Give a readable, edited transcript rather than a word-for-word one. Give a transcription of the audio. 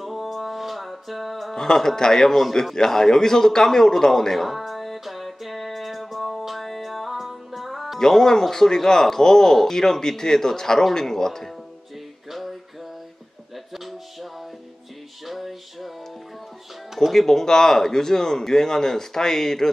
다이아몬드. 야, 여기서도 까메오로 나오네요. 영호의 목소리가 더 이런 비트에 더 잘 어울리는 것 같아. 곡이 뭔가 요즘 유행하는 스타일은.